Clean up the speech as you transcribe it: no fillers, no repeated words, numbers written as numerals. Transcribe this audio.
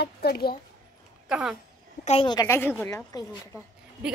Cut गया। कहाँ? कहीं नहीं कटा, झूठ बोल रहा हूँ, कहीं नहीं कटा।